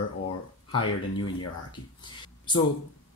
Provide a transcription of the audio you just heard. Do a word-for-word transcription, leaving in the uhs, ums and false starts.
Or higher than you in hierarchy. So.